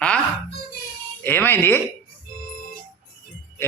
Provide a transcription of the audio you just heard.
ఏమైంది?